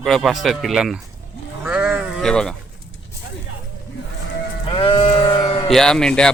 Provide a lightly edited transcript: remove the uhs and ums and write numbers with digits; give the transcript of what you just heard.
सगळं पाजतायत पिल्लांना. हे बघा, या मेंढ्या.